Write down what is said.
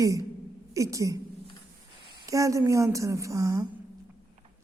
1, 2. Geldim yan tarafa.